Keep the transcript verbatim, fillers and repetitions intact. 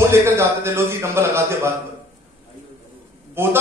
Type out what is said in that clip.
लेकर जाते थे, लो जी नंबर लगा दिया बाल पर। होता।